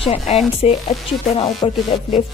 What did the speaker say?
And से अच्छी तरह ऊपर की तरफ लिफ्ट।